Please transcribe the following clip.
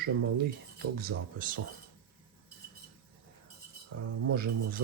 Дуже малий ток запису. Можемо.